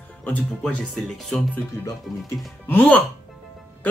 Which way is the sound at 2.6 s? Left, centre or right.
Left.